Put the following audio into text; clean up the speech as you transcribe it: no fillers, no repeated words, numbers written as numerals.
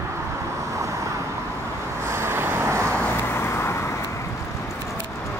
(no speech)